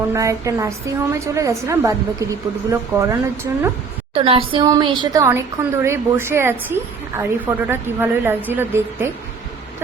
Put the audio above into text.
অন্য একটা নার্সিংহোমে চলে গেছিলাম বাদ বাকি রিপোর্টগুলো করানোর জন্য। তো নার্সিংহোমে এসে তো অনেকক্ষণ ধরেই বসে আছি, আর এই ফটোটা কি ভালোই লাগছিল দেখতে। তো